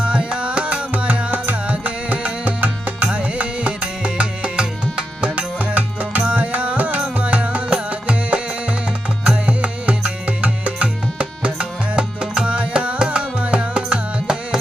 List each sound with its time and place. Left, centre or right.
0.0 s music: right